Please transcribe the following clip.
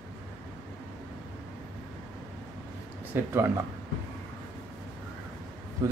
Set வேண்டாம்.